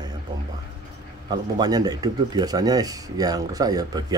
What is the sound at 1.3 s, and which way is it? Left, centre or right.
Speech, centre.